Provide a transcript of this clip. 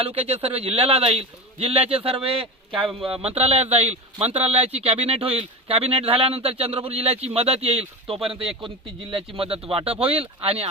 तालुक्याचे सर्वे जिल्ह्याला जाईल, जिल्ह्याचे सर्वे मंत्रालयात जाईल, मंत्रालयाची कॅबिनेट होईल, कॅबिनेट झाल्यानंतर चंद्रपूर जिल्ह्याची मदत येईल, तोपर्यंत 29 जिल्ह्याची मदत वाटप होईल आणि.